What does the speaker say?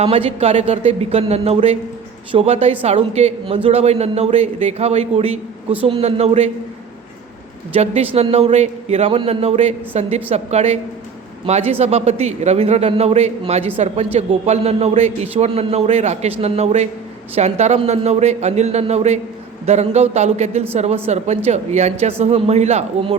सामाजिक कार्यकर्ते भिकन नन्नवरे, शोभाताई साळुंके, मंजुळाबाई नन्नवरे, रेखाबाई कोळी, कुसुम नन्नवरे, जगदीश नन्नवरे, हिरामन नन्नवरे, संदीप सपकाळे, माजी सभापती रवींद्र नन्नवरे, माजी सरपंच गोपाल नन्नवरे, ईश्वर नन्नवरे, राकेश नन्नवरे, शांताराम नन्नवरे, अनिल नन्नवरे, धरणगाव तालुक्यातील सर्व सरपंच यांच्यासह महिला व.